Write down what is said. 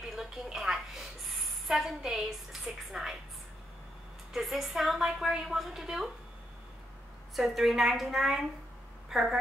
Be looking at 7 days, 6 nights. Does this sound like where you wanted to do? So $399 per